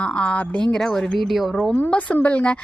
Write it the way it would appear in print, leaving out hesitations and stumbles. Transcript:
அப்படிங்கிற ஒரு வீடியோ. ரொம்ப சிம்பிளுங்க.